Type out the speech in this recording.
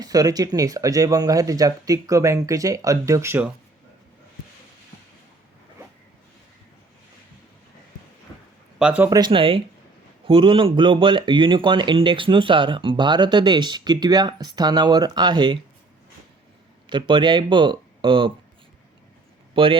सरचिटणीस अजय बंगा आहेत जागतिक बँकेचे अध्यक्ष. पाचवा प्रश्न आहे, Hurun global unicorn इंडेक्सनुसार भारत देश कितव्या स्थानावर आहे? तर पर्याय ब, पर्याय.